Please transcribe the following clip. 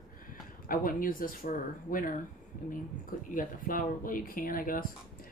I wouldn't use this for winter. I mean, you got the flower. Well, you can, I guess.